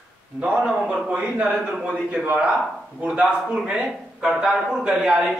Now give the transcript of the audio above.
9 नवंबर को ही नरेंद्र मोदी के द्वारा गुरदासपुर में करतारपुर गलियारे।